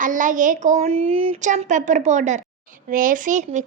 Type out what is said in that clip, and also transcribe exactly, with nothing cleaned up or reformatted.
అలాగే కొంచెం pepper powder వేసి.